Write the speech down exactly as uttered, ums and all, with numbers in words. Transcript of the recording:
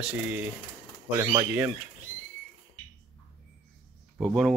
Si cuál es macho y hembra. Pues bueno.